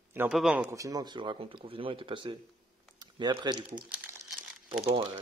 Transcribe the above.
Non, pas pendant le confinement, que je raconte, le confinement était passé. Mais après, du coup, pendant